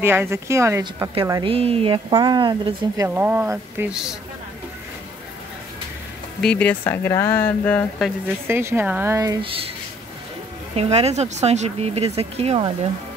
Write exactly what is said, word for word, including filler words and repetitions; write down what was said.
Materiais aqui, olha, de papelaria, quadros, envelopes, Bíblia Sagrada, tá dezesseis reais. Tem várias opções de bíblias aqui, olha.